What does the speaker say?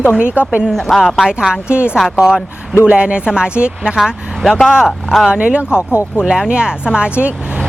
ตรงนี้ก็เป็นปลายทางที่สหกรณ์ดูแลในสมาชิกนะคะ แล้วก็ในเรื่องของโคขุนแล้วเนี่ยสมาชิก